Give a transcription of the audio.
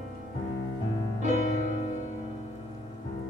(no speech)